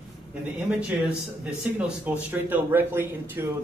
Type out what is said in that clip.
And the images, the signals go straight directly into